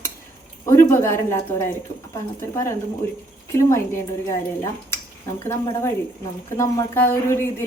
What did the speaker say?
ഒരു ഉപകാരം ഇല്ലാത്തവരായിരിക്കും. അപ്പം അങ്ങനത്തെ ഒരു പറയുന്നത് ഒരിക്കലും മൈൻഡ് ചെയ്യേണ്ട ഒരു കാര്യമല്ല. നമുക്ക് നമ്മുടെ വഴി, നമ്മൾക്ക് ആ ഒരു രീതിയിൽ.